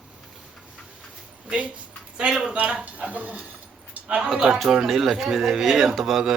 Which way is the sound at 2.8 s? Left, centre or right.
Right.